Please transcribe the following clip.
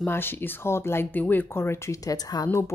She is hot like the way Kore treated her.